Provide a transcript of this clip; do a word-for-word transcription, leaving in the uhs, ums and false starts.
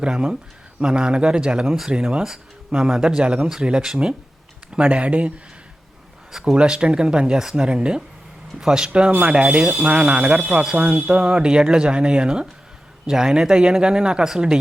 గ్రామం. మా నాన్నగారు జలగం శ్రీనివాస్, మా మదర్ జలగం శ్రీలక్ష్మి. మా daddy school assistant కింద పనిచేస్తున్నారండి. ఫస్ట్ మా డాడీ మా నాన్నగారి ప్రోత్సాహంతో డిఎడ్లో జాయిన్ అయ్యాను. జాయిన్ అయితే అయ్యాను కానీ నాకు అసలు.